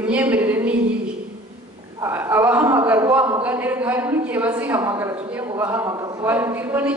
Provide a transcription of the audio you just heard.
Imyemerere ni iyihe? Abahamagarwa wa mugani, reka hari n'igihe bazihamagara tugiye ngo bahamagarwa, wabibwirwa.